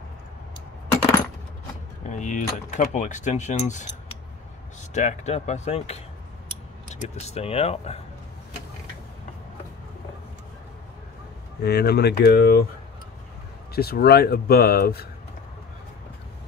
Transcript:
I'm going to use a couple extensions stacked up, I think, to get this thing out. And I'm going to go just right above.